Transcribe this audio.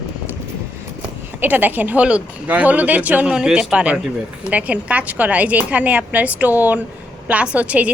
এটা দেখেন হলুদ, হলুদের জন্য নিতে পারেন। দেখেন কাজ করা, এই যে এখানে আপনার স্টোন প্লাস হচ্ছে এই যে।